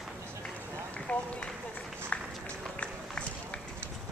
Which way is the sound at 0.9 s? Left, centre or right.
Left.